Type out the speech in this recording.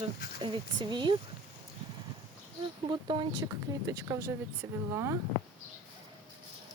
Відцвів бутончик, квіточка вже відцвіла.